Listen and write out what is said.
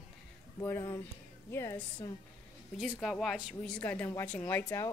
But yeah, we just got done watching Lights Out.